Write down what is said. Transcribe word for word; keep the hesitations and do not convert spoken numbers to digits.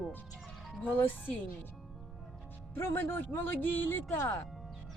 В голосінні. Проминуть молоді літа.